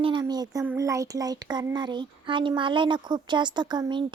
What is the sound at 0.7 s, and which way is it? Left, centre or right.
A child's voice, right.